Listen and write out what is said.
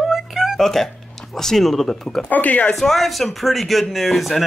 Oh my god. Okay. I'll see you in a little bit, Puka. Okay guys, so I have some pretty good news and